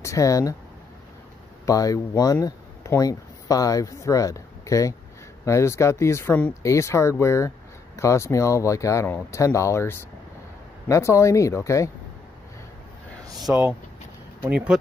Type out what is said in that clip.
10 by 1.5 thread, okay? And I just got these from Ace Hardware. Cost me all of like, I don't know, $10. And that's all I need, okay? So when you put